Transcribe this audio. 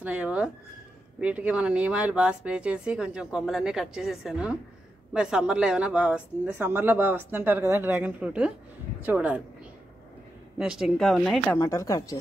వస్తున్నాయో. వీటికి మనం నీమాయిల్ బాగా స్ప్రే చేసి కొంచెం కొమ్మలన్నీ కట్ చేసేసాను. మరి సమ్మర్లో ఏమైనా బాగా వస్తుంది, సమ్మర్లో బాగా వస్తుంటారు కదా డ్రాగన్ ఫ్రూట్, చూడాలి. నెక్స్ట్ ఇంకా ఉన్నాయి టమాటాలు కట్ చేసి.